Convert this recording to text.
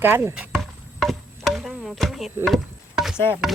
กัน ตำทั้งหมูทั้งเห็ด แซ่บ.